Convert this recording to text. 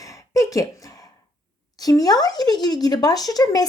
Peki kimya ile ilgili başlıca